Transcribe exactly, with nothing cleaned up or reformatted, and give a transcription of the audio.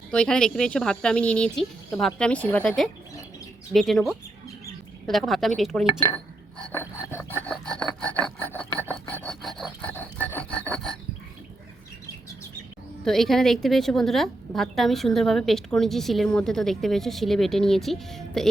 তো এখানে দেখতে পেয়েছো ভাতটা আমি নিয়ে নিয়েছি। তো ভাতটা আমি শিলবাটাতে বেটে নেবো। তো দেখো ভাতটা আমি পেস্ট করে নিচ্ছি। তো এখানে দেখতে পেয়েছো বন্ধুরা, ভাতটা আমি সুন্দরভাবে পেস্ট করে নিয়েছি শিলের মধ্যে। তো দেখতে পেয়েছো শিলে বেটে নিয়েছি। তো।